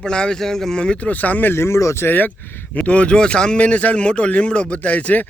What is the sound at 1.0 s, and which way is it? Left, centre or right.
Speech, left.